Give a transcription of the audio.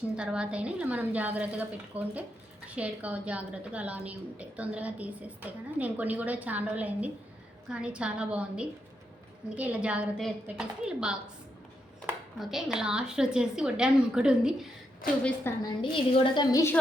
తర్వాత అయినా ఇలా మనం జాగ్రత్తగా పెట్టుకుంటే షేడ్ కావు, జాగ్రత్తగా అలానే ఉంటాయి. తొందరగా తీసేస్తే కన్నా. నేను కొన్ని కూడా చాలా రోజులు అయింది కానీ చాలా బాగుంది. అందుకే ఇలా జాగ్రత్తగా ఎత్తి పెట్టేసి ఇలా బాక్స్. ఓకే, ఇంకా లాస్ట్ వచ్చేసి వడ్డానం ఒకటి ఉంది, చూపిస్తానండి. ఇది కూడా మీషో.